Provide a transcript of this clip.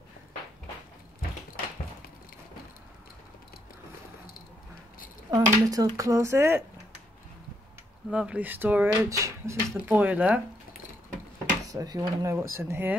Own little closet. Lovely storage. This is the boiler. So if you want to know what's in here.